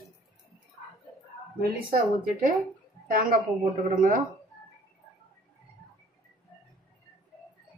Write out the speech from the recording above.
மெலிசாக ஊற்றிட்டு தேங்காய் பூ போட்டுக்கிடுங்க.